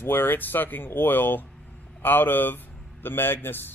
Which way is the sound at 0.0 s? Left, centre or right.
Left.